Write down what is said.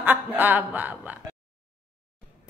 वाह वाह वाह।